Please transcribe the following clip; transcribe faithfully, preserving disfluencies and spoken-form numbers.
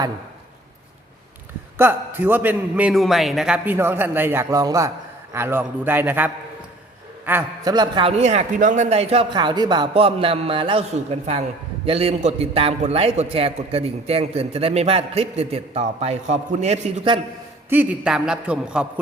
ก็ถือว่าเป็นเมนูใหม่นะครับ พี่น้องท่านใดอยากลองก็อาลองดูได้นะครับ อ่ะสำหรับข่าวนี้หากพี่น้องท่านใดชอบข่าวที่บ่าวป้อมนำมาเล่าสู่กันฟัง อย่าลืมกดติดตามกดไลค์กดแชร์กดกระดิ่งแจ้งเตือนจะได้ไม่พลาดคลิปเด็ดๆต่อไปขอบคุณ เอฟ ซี ทุกท่านที่ติดตามรับชมขอบคุณ